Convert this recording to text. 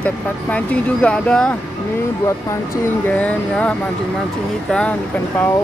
Tempat mancing juga ada. Ini buat mancing, geng ya, mancing-mancing ikan, ikan paus.